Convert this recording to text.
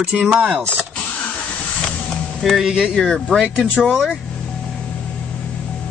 14 miles. Here you get your brake controller.